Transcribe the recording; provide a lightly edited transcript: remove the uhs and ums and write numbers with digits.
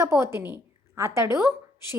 పోతిని. అతడు.